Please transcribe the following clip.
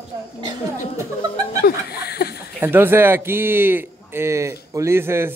Entonces aquí Ulises.